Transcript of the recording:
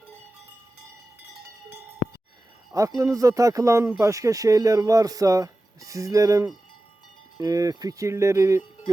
Aklınıza takılan başka şeyler varsa sizlerin fikirleri,